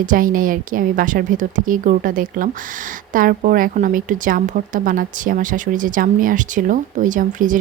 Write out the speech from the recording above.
যাই নাই আর কি, আমি বাসার ভেতর থেকেই গরুটা দেখলাম। তারপর এখন আমি একটু জাম ভর্তা বানাচ্ছি। আমার শাশুড়ি যে জাম নিয়ে আসছিল, তো ওই জাম ফ্রিজে।